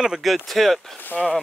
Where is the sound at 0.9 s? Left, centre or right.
Left.